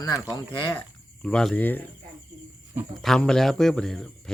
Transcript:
ำนาจของแท้ ว่านี้ ทำไปแล้วปุ๊บนี้